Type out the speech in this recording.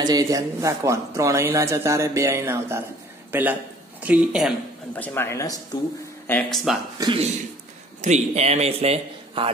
જાય, ધ્યાન રાખવાનું. ત્રણ અહીંના જતા રહે, બે અહીંના આવતા રહે. પહેલાં થ્રી એમ અને પછી minus two x bar. Three m એટલે.